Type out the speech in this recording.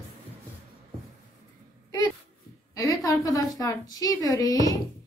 Evet arkadaşlar, çiğ böreği.